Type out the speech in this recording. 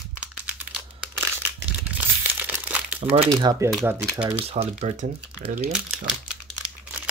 I'm already happy I got the Tyrese Haliburton earlier, so.